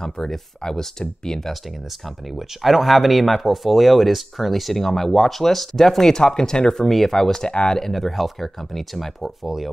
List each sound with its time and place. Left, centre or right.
0.0 s speech: centre
2.0 s speech: centre
6.4 s speech: left
6.7 s speech: centre
7.4 s speech: left
7.7 s speech: centre